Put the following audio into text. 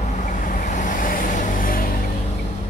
(no speech)